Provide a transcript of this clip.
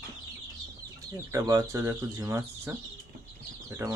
একটা বাচ্চা দেখো ঝিমাচ্ছে, এটা।